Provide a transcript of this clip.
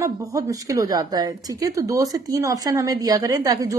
बहुत मुश्किल हो जाता है, ठीक है। तो 2 से 3 ऑप्शन हमें दिया करें ताकि जो।